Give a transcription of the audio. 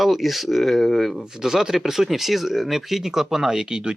І в дозаторі присутні всі необхідні клапана, які йдуть.